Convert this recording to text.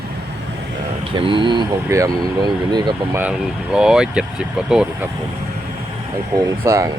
เข็มหกเหลี่ยมลงอยู่นี่ก็ประมาณ170กว่าต้นครับผม ทั้งโครงสร้าง